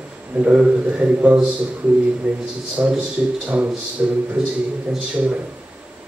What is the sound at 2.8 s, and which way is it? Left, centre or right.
A man's voice, right.